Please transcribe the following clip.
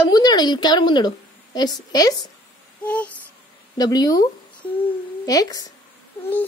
ಮುಂದೆ ನೋಡು, ಇಲ್ಲಿ ಕ್ಯಾಮ್ರಾ ಮುಂದೆ ನೋಡು. S S W X.